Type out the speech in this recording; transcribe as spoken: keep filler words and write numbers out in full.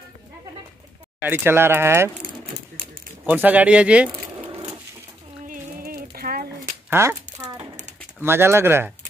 गाड़ी चला रहा है। कौन सा गाड़ी है जी? थार। हाँ, थार। मजा लग रहा है।